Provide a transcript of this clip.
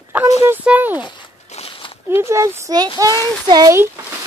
I'm just saying. You just sit there and say,